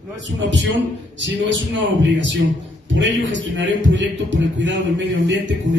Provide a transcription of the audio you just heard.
No es una opción, sino es una obligación. Por ello gestionaré un proyecto para el cuidado del medio ambiente con